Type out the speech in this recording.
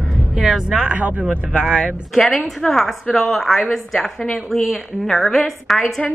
You know, it's not helping with the vibes. Getting to the hospital, I was definitely nervous. I tend